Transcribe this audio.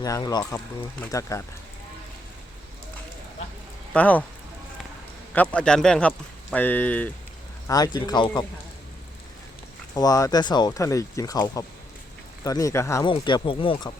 ย่างเลาะครับเบิ่งบรรยากาศ ไปเฮา กับอาจารย์แบงค์ครับ ไป หากินข้าวครับ เพราะว่าแต่เช้าท่านได้กินข้าวครับ ตอนนี้ก็5 โมงเกือบ6 โมงครับ